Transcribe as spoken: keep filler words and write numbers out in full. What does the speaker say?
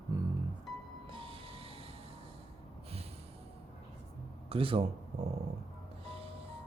음. 그래서 어.